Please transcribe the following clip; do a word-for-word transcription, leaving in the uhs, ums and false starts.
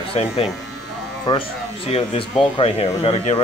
Same thing. First, see this bulk right here. We gotta get rid.